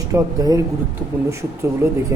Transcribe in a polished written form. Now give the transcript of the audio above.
অধ্যায়ের গুরুত্বপূর্ণ সূত্রগুলো দেখে।